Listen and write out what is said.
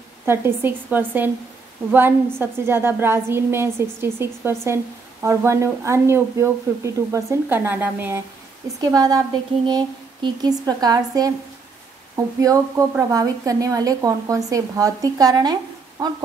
36%, one सबसे ज़्यादा Brazil में है 66% और वन अन्य उपयोग 52% कनाडा में है। इसके बाद आप देखेंगे कि किस प्रकार से उपयोग को प्रभावित करने वाले कौन कौन से भौतिक कारण हैं और।